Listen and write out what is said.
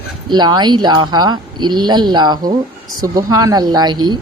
லா இலாஹா இல்லல்லாஹு சுப்ஹானல்லாஹி.